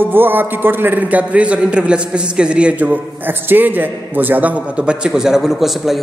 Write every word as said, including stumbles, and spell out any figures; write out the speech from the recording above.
वो आपकी cotyledon capillaries और इंटरविलस स्पेसेस के जरिए जो एक्सचेंज है वो ज़्यादा होगा, तो बच्चे को ज़्यादा ग्लूकोज सप्लाई।